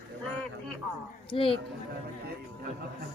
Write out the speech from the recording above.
เลขที่ออก เลข